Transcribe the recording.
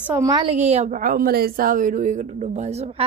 Soomaaliga waxaa u maleysaa inuu iga dhudhumaayo. Subxaan.